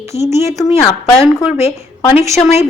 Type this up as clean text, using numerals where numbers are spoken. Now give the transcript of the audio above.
কি দিয়ে তুমি আপ্যায়ন করবে অনেক সময়।